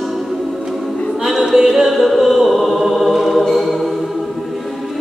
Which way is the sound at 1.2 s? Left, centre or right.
Centre.